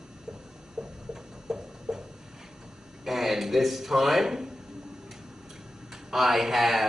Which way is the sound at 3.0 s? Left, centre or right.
Centre.